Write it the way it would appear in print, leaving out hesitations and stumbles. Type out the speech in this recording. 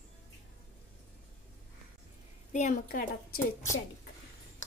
ഇത് നമുക്ക് അടച്ചു വെച്ച് അടിക്കാം.